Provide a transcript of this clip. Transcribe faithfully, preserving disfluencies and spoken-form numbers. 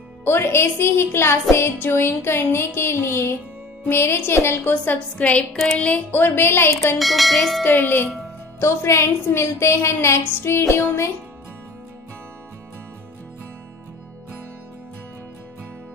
और ऐसी ही classes join करने के लिए मेरे चैनल को सब्सक्राइब कर लें और बेल आइकन को प्रेस कर लें। तो फ्रेंड्स, मिलते हैं नेक्स्ट वीडियो में।